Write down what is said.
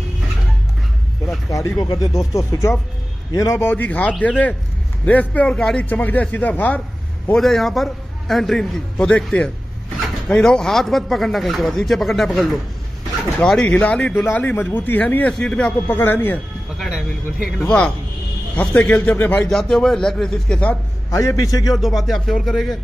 थोड़ा गाड़ी को कर दे दोस्तों स्विच ऑफ, ये ना बाबूजी हाथ दे दे रेस पे और गाड़ी चमक जाए सीधा बाहर हो जाए यहाँ पर एंट्री इनकी। तो देखते हैं, कहीं रहो, हाथ मत पकड़ना कहीं से, बस नीचे पकड़ना पकड़ लो। तो गाड़ी हिला ली डुला ली, मजबूती है नहीं है सीट में, आपको पकड़ है नहीं है? पकड़ है बिल्कुल, एक नंबर वाह, की। हंसते खेलते अपने भाई जाते हुए लेग रेसिस के साथ। आइए पीछे की ओर दो बातें आपसे और करेंगे।